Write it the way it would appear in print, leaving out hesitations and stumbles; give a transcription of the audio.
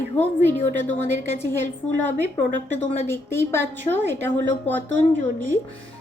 Hope ভিডিওটা তোমাদের কাছে হেল্পফুল হবে। প্রোডাক্টটা তোমরা দেখতেই পাচ্ছ, এটা হলো পতঞ্জলি।